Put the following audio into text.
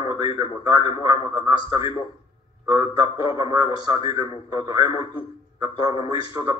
Da idemo dalje, moramo da nastavimo, da probamo, evo sad idemo u Brodoremontu, da probamo isto da